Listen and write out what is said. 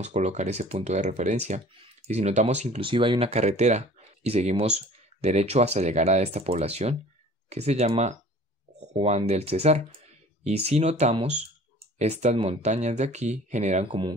Colocar ese punto de referencia. Y si notamos, inclusive hay una carretera y seguimos derecho hasta llegar a esta población que se llama Juan del Cesar. Y si notamos, estas montañas de aquí generan como un